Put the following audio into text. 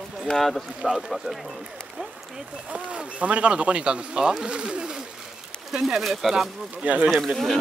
Ja, dat is iets fout was het gewoon. アメリカのどこにいたんですか？ Hun hebben het gedaan bijvoorbeeld. Ja, hun hebben het gedaan.